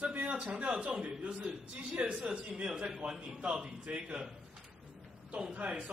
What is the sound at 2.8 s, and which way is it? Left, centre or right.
A man's voice, right.